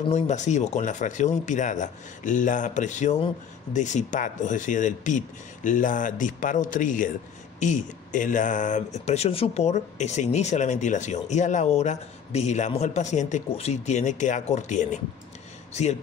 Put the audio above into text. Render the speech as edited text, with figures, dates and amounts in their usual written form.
No invasivo con la fracción inspirada, la presión de CPAP, o sea, del PIT, la disparo trigger y la presión support, se inicia la ventilación y a la hora vigilamos al paciente si tiene, qué ACOR tiene. Si el